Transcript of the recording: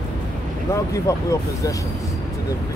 Now give up your possessions to the